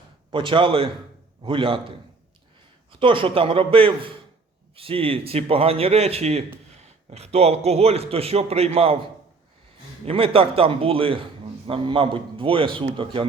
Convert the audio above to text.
Почали гуляти. Хто що там робив, всі ці погані речі, хто алкоголь, хто що приймав. І ми так там були, мабуть, двоє суток, я